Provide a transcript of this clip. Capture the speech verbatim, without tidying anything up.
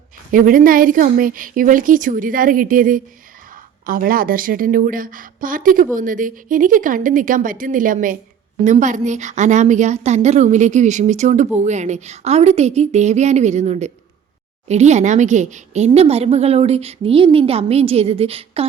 എവിടുന്നായിരിക്കും അമ്മേ ഇവൾക്ക് ഈ ചുരിദാർ കിട്ടിയത്? അവൾ ആദർശേട്ടന്റെ കൂടെ പാർട്ടിക്ക് പോകുന്നത് എനിക്ക് കണ്ടു നിൽക്കാൻ പറ്റുന്നില്ല അമ്മേ എന്നും പറഞ്ഞ് അനാമിക തന്റെ റൂമിലേക്ക് വിഷമിച്ചുകൊണ്ട് പോവുകയാണ്. അവിടത്തേക്ക് ദേവയാനി വരുന്നുണ്ട്. എടി അനാമികെ, എന്റെ മരുമകളോട് നീയും നിന്റെ അമ്മയും ചെയ്തത്.